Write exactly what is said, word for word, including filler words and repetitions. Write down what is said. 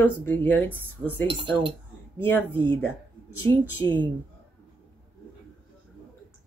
Meus brilhantes, vocês são minha vida. Tchim, tchim.